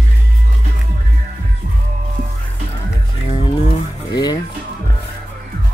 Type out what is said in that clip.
Yeah.